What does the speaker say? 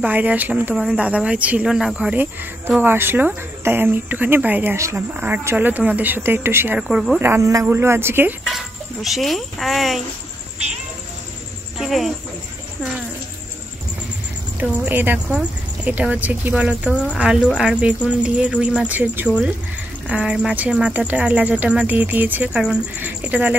বাইরে আসলাম, তোমাদের দাদাভাই ছিল না ঘরে, তো আসলো, তাই আমি একটুখানি বাইরে আসলাম। আর চলো তোমাদের সাথে একটু শেয়ার করব রান্নাগুলো আজকে। বসে এই কি রে। তো এই দেখো, এটা হচ্ছে কি বলতো, আলু আর বেগুন দিয়ে রুই মাছের ঝোল, আর মাছের মাথাটা আর লেজাটা মা দিয়ে দিয়েছে, কারণ এটা তাহলে।